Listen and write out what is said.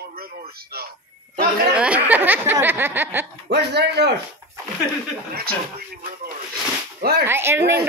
Red Horse now. Where's the Red Horse? Where's? Ay, earning.